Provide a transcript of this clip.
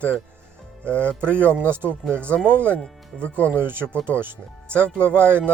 Прийом наступних замовлень, виконуючи поточне. Це впливає на